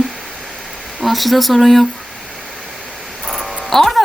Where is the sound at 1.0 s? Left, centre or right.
Centre.